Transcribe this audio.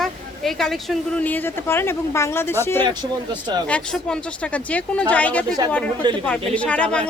এই কালেকশনগুলো নিয়ে যেতে পারেন এবং বাংলাদেশে 150 টাকা, 150 টাকা যে কোনো জায়গা থেকে অর্ডার করতে পারবেন সারা।